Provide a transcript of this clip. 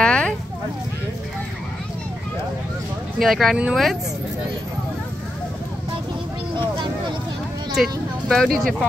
You like riding in the woods? Can you bring these back to the camper? Bo, did you fall?